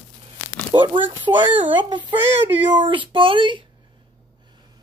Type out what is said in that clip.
But Ric Flair, I'm a fan of yours, buddy.